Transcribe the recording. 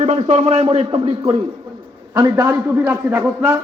এবং চরমোনাই মোড়ে তাবলীগ করি। আমি দাড়ি টুপি রাখছি, দেখোস না?